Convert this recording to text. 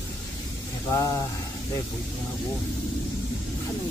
개발에 몰두하고 하는.